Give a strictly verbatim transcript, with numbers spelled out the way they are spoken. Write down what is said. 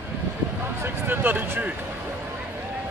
sixteen thirty-three.